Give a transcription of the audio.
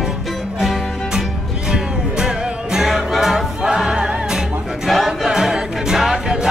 You will never find another Kanaka.